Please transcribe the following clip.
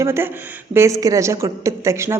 ಮತ್ತು ಬೇಸಿಗೆ ರಜೆ ಕೊಟ್ಟಿದ ತಕ್ಷಣ.